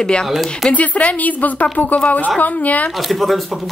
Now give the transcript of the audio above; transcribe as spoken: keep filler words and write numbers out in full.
Ale- Więc jest remis, bo papugowałeś Tak? po mnie. A ty potem spapugowałeś.